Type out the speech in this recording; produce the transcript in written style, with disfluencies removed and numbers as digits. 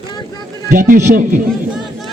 জাতীয় সঙ্গীত।